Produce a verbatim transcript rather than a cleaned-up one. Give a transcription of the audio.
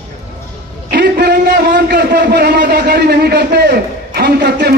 कि तिरंगा बांध कर सर पर हम अदाकारी नहीं करते, हम सच्चे।